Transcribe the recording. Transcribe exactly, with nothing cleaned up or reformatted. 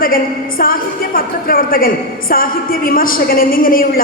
സാഹിത്യ പത്രപ്രവർത്തകൻ, സാഹിത്യ വിമർശകൻ എന്നിങ്ങനെയുള്ള.